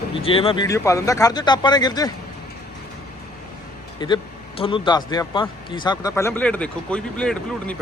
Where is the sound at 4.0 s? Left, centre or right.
Centre.